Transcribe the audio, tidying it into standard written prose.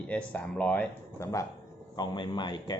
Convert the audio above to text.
ES 300สำหรับกล่องใหม่ๆ แกะ